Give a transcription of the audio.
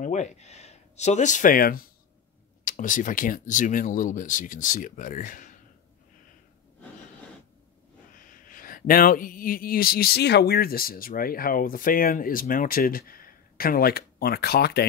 My way. So this fan, let me see if I can't zoom in a little bit so you can see it better. Now, you see how weird this is, right? How the fan is mounted kind of like on a cocked